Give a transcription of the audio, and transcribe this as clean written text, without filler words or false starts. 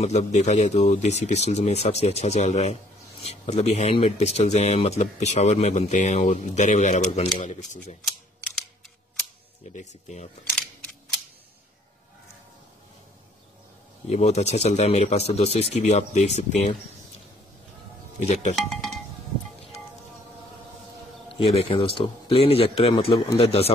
मतलब देखा जाए तो देसी पिस्टल्स में सबसे अच्छा चल रहा है। मतलब ये हैंडमेड पिस्टल्स हैं, मतलब पेशावर में बनते हैं और दरे वगैरह पर बनने वाले पिस्टल्स हैं। ये देख सकते हैं आप, ये बहुत अच्छा चलता है मेरे पास। तो दोस्तों इसकी भी आप देख सकते हैं इजेक्टर, ये देखें दोस्तों प्लेन इजेक्टर है, मतलब अंदर धसा।